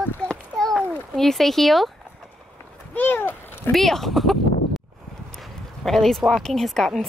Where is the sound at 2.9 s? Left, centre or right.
Left.